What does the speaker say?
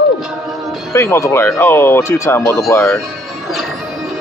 Big multiplier. Oh, 2-time multiplier.